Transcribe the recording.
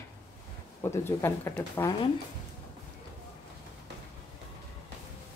Aku tunjukkan ke depan.